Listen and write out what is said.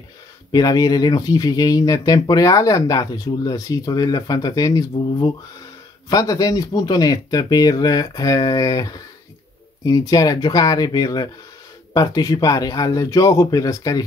Per avere le notifiche in tempo reale andate sul sito del Fantatennis www.fantatennis.net per iniziare a giocare, per partecipare al gioco, per